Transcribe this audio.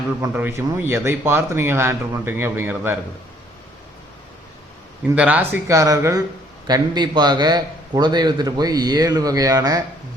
Handle பண்ணுற விஷயமும் எதை பார்த்து நீங்கள் ஹேண்டில் பண்ணுறீங்க அப்படிங்கிறதா இருக்குது. இந்த ராசிக்காரர்கள் கண்டிப்பாக குலதெய்வத்திட்டு போய் 7 வகையான